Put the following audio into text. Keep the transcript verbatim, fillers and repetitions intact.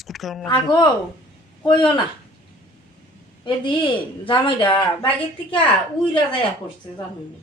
Biscuit খাওয়ান লাগবো। আগো কইও না, এদিন জামাইরা বাগের থেকে উইরা যাইয়া করছে জানো।